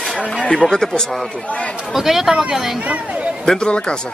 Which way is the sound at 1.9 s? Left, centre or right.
Centre.